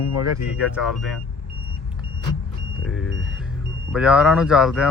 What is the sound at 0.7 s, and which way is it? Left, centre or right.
Speech, centre.